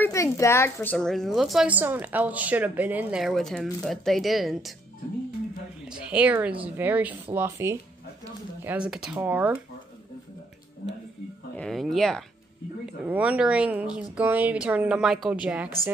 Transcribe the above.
Big bag for some reason. It looks like someone else should have been in there with him, but they didn't. His hair is very fluffy. He has a guitar. And yeah. If you're wondering, he's going to be turned into Michael Jackson.